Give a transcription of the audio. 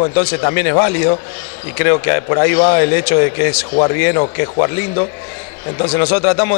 Entonces también es válido y creo que por ahí va el hecho de que es jugar bien o que es jugar lindo. Entonces nosotros tratamos